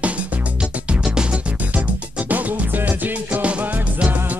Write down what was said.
Bogu chcę dziękować za.